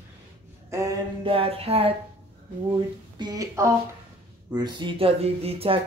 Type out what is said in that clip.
And that hat would be up. Rosita the detective.